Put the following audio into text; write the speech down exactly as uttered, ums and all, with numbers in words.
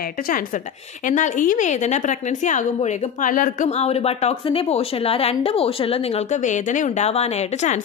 Chance ഉണ്ട്. എന്നാൽ ഈ വേദന പ്രഗ്നൻസി ആകുമ്പോഴേക്കും പലർക്കും ആ ഒരു ബട്ടോക്സിന്റെ പോർഷനിൽ, ആ രണ്ട് പോർഷനിലും നിങ്ങൾക്ക് വേദന ഉണ്ടാവാനായിട്ട് ചാൻസ്.